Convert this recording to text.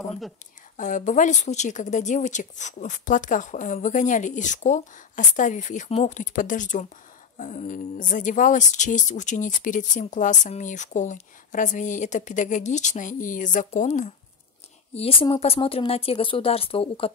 Бывали случаи, когда девочек в платках выгоняли из школ, оставив их мокнуть под дождем. Задевалась честь учениц перед всем классом и школой. Разве это педагогично и законно? Если мы посмотрим на те государства, у